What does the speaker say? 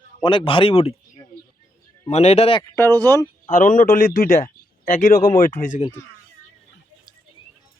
অনেক ভারী বডি, মানে এটার একটার ওজন আর অন্য টলির দুইটা একই রকম ওয়েট হয়েছে কিন্তু।